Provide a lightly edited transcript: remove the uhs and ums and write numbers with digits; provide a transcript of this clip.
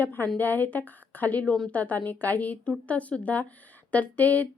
फांद्या आहेत त्या खाली लोंबतात आणि काही तुटतातसुद्धा. तर ते.